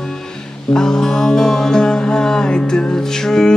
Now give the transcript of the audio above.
I wanna hide the truth.